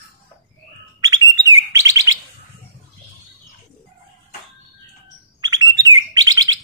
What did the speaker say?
(no speech)